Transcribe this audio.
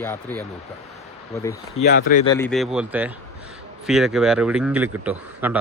യാത്ര ചെയ്യാൻ നോക്കുക. അപ്പോൾ അത് ഈ യാത്ര ചെയ്താൽ ഇതേപോലത്തെ ഫീലൊക്കെ വേറെ എവിടെയെങ്കിലും കിട്ടുമോ? കണ്ടോ?